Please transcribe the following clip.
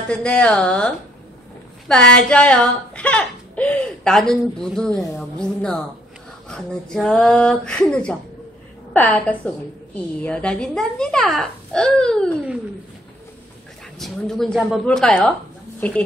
같은데요. 맞아요. 나는 문어예요, 문어. 흐느적 흐느적 바닷속을 뛰어다닌답니다. 그 다음 친구는 누군지 한번 볼까요?